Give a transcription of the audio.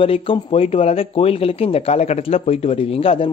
வரைக்கும் போயிட்டு வராத கோயில்களுக்கு இந்த காலகட்டத்தில் போயிட்டு வருவீங்க. அதன்